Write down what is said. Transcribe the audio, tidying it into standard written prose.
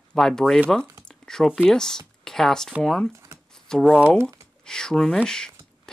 Vibrava, Tropius, Castform, Throh, Shroomish,